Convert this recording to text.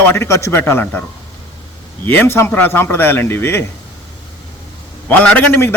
వాటికి ఖర్చు పెట్టాలంటారు. ఏం సాంప్రదాయాలండి ఇవి? వాళ్ళని అడగండి, మీకు.